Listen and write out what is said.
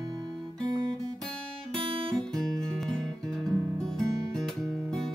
(no speech)